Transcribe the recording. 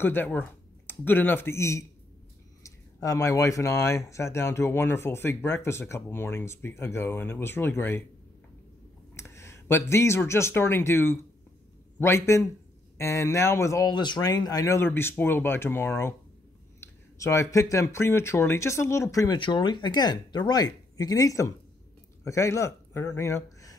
could that were good enough to eat. My wife and I sat down to a wonderful fig breakfast a couple mornings ago, and it was really great. But these were just starting to ripen, and now with all this rain, I know they'll be spoiled by tomorrow. So I've picked them prematurely, just a little prematurely. Again, they're ripe. You can eat them. Okay, look, you know.